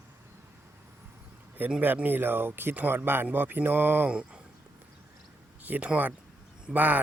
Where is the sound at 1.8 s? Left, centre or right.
Right.